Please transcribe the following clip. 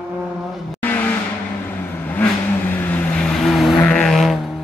(no speech)